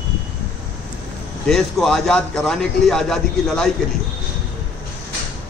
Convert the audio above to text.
देश को आज़ाद कराने के लिए, आज़ादी की लड़ाई के लिए।